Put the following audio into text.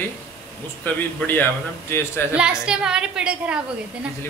उस तभी बढ़िया, मतलब टेस्ट ऐसा। लास्ट टाइम हमारे पेड़े खराब हो गए थे ना।